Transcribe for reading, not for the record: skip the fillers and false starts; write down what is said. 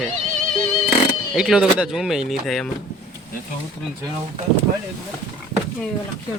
એટલો તો કદાચ ઝૂમે નહીં થાય એમાં. હેઠો ઉતરીને છેડો ઉતાર. એ ઓલા.